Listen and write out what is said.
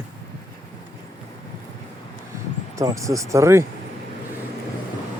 Так, це старий.